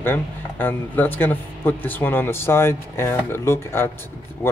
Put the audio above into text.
Them. And let's gonna put this one on the side and look at what.